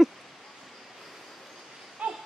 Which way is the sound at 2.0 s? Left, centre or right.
Right.